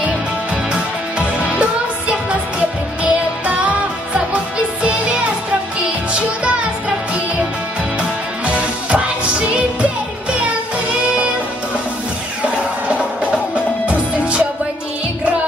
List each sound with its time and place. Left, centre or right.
1.4 s music: right
6.1 s music: right
8.0 s music: right
12.4 s music: right